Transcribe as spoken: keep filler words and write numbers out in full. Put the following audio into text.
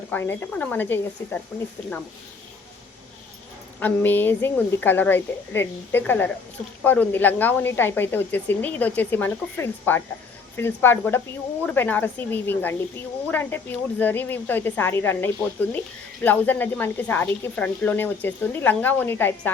Coin అయితే మనం మన జేఎఫ్సి తరపున ఇస్తున్నాము. అమేజింగ్ ఉంది కలర్ అయితే, red colour super ఉంది. లంగావోని టైప్ అయితే వచ్చేసింది. ఇది వచ్చేసి మనకు frills part. Frills part కూడా ప్యూర్ బెనారసీ వీవింగ్ అండి. ప్యూర్ అంటే ప్యూర్ జరీ వీవ్తో అయితే శారీ రన్ అయిపోతుంది. బ్లౌజ్ అన్నది మనకి శారీకి ఫ్రంట్లోనే వచ్చేస్తుంది. లంగా ఓని టైప్.